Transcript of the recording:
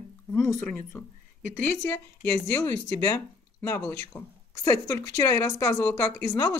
В мусорницу. И третье, я сделаю из тебя наволочку. Кстати, только вчера я рассказывала, как из наволочки.